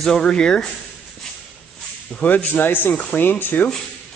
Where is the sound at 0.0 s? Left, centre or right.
Centre.